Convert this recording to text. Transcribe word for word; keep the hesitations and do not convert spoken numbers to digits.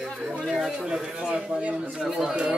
Yeah, I put up a park by the end of the.